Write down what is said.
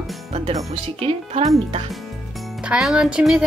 만들어 보시길 바랍니다. 다양한 취미생활.